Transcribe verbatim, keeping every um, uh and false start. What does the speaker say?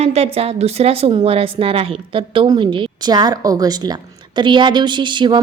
नंतरचा दुसरा सोमवार असणार आहे तर तो म्हणजे चार ऑगस्टला. तर या दिवशी शिवा.